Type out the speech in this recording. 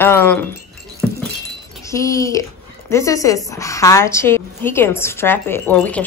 This is his high chair. He can strap it, or we can